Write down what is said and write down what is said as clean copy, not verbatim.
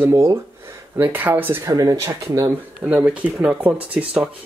Them all, and then Carys is coming in and checking them, and then we're keeping our quantity stock.